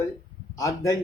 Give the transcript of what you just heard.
అర్థం.